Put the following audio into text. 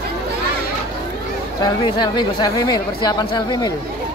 Selfie, selfie, gue selfie mil, persiapan selfie mil.